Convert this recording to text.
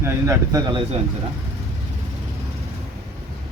ഞാൻ ഇതിന്റെ അടുത്ത കളേഴ്സ് കാണിച്ചു തരാം.